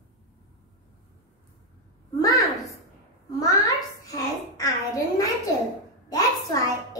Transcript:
Mars. Mars has iron metal. That's why